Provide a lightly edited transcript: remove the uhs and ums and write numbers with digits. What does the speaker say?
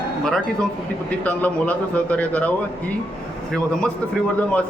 मराठी संस्कृती प्रतिष्ठानला मोलाचं सहकार्य करावं ही समस्त श्रीवर्धनवासी.